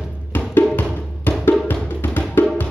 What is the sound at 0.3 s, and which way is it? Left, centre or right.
Music, left.